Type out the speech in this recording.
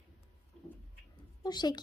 Bu şekilde.